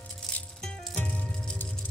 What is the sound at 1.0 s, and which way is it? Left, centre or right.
Music, left.